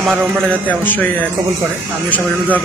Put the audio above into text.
আমার উমরাটা যাতে অবশ্যই কবুল করে, আমি সবার জন্য দোয়া।